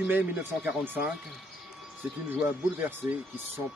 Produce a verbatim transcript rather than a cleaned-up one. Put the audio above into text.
Mai mille neuf cent quarante-cinq, c'est une joie bouleversée qui